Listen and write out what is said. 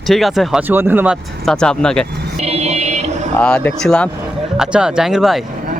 ঠিক আছে, অসংখ্য ধন্যবাদ চাচা আপনাকে। দেখছিলাম। আচ্ছা জাহাঙ্গীর ভাই।